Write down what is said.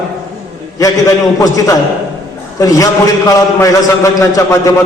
या ठिकाणी उपस्थित आहे. तर ह्या पुढील काळात महिला संघटनांच्या माध्यमातून.